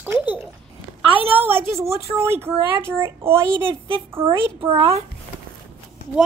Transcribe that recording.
School. I know, I just literally graduated 5th grade, bruh. What?